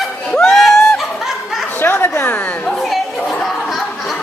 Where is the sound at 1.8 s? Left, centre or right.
Left.